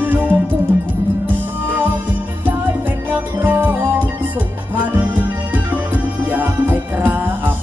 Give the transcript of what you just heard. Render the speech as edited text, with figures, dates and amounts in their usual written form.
หลวงปู่คุ้มครองได้เป็นนักร้องสุพรรณ อยากให้กราบ